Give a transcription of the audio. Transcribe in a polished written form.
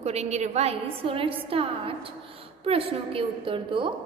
करेंगे revise. So let's start. प्रश्नों के उत्तर दो।